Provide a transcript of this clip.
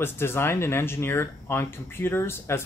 Was designed and engineered on computers as